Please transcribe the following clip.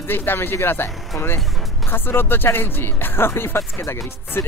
ぜひ試してください。このね、カスロッドチャレンジ。今つけたけど失礼。